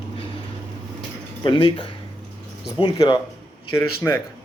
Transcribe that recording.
Пальник з бункера через шнек.